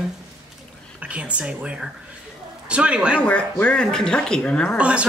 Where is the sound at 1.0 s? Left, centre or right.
Centre.